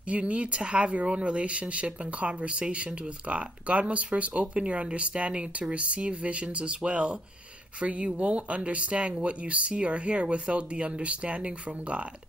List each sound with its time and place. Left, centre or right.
0.1 s speech: right